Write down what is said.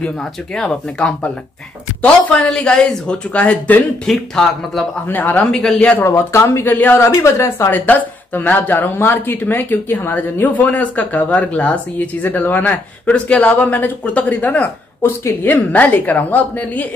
में आ चुके हैं, अब अपने काम पर लगते हैं। तो फाइनली गाइज हो चुका है दिन ठीक ठाक, मतलब हमने आराम भी कर लिया, थोड़ा बहुत काम भी कर लिया और अभी बज रहे हैं 10:30। तो मैं अब जा रहा हूँ मार्केट में, क्योंकि हमारा जो न्यू फोन है उसका कवर, ग्लास, ये चीजें डलवाना है। फिर उसके अलावा मैंने जो कुर्ता खरीदा ना उसके लिए मैं लेकर आऊंगा अपने लिए।